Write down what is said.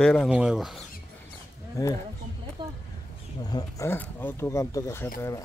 Era nueva. Ajá, otro canto de cajetera.